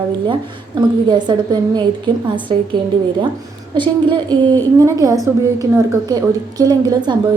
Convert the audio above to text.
നമുക്ക് ഗ്യാസ് അടുപ്പ് തന്നെയായിരിക്കും ആശ്രയിക്കേണ്ടി വരിക. പക്ഷേ എങ്കിൽ ഇങ്ങനെ ഗ്യാസ് ഉപയോഗിക്കുന്നവർക്കൊക്കെ ഒരിക്കലെങ്കിലും സംഭവിക്കുന്ന.